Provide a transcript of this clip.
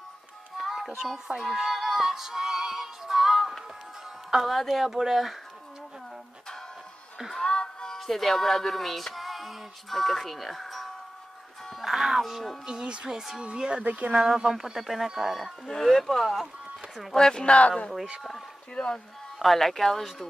Porque eles são feios. Olá, Débora. Isto é Débora a dormir na carrinha. Ah, e isso é Silvia. Daqui a nada ela vai um pontapé na cara. Epa! Não levo nada. Beliscar. Tirosa. Olha, aquelas duas.